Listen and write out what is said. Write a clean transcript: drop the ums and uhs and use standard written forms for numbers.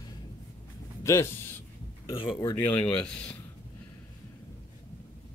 This is what we're dealing with.